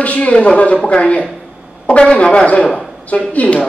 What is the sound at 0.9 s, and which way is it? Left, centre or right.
Speech, left.